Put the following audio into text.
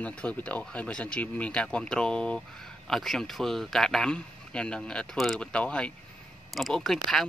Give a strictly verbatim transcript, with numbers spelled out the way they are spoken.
នឹងធ្វើវីដេអូហើយបើសិនជាមានការគ្រប់គ្រងឲ្យខ្ញុំធ្វើការដាំខ្ញុំនឹងធ្វើបន្តហើយបងប្អូនឃើញផើង។